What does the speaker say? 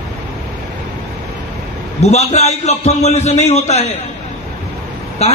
Bubagra ayuk lokthung बोलने से नहीं होता है।